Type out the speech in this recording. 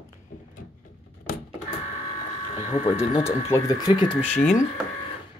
I hope I did not unplug the Cricut machine.